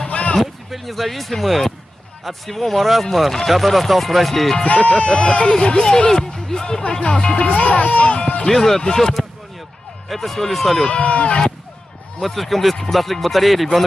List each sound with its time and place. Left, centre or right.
0.4 s a sound: centre
1.4 s speech: centre
4.6 s speech: left
5.5 s speech: left
6.8 s speech: left
7.5 s speech: left
8.5 s speech: centre
10.0 s speech: centre
10.9 s speech: left
12.2 s speech: centre